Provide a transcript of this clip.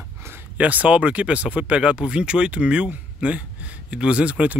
E essa obra aqui, pessoal, foi pegada por 28 mil, né? E 240